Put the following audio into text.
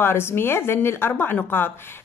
الخوارزمية ذن الأربع نقاط.